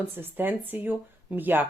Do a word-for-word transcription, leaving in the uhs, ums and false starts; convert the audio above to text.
Консистенцію м'яку.